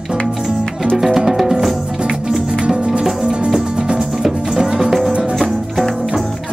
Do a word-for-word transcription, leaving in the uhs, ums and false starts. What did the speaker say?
(no speech)